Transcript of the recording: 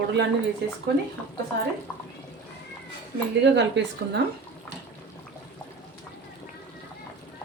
పొడులన్నీ వేసేసుకొని ఒక్కసారి మెల్లిగా కలిపేసుకుందాం.